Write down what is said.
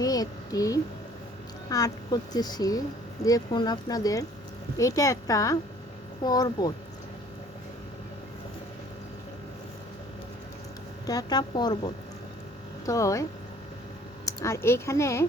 একটি আর্ট করতেছি, দেখুন আপনাদের, এটা একটা পর্বত, এটা একটা পর্বত। তো আর এখানে।